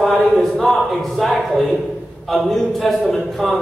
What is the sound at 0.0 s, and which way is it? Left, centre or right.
A man's voice, centre.